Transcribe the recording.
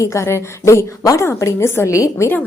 டேய் வாடா அப்படின்னு சொல்லி வீரா.